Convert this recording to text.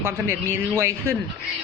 ความสำเร็จมีรวยขึ้น